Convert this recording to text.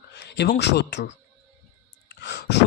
এবং শত্রুর।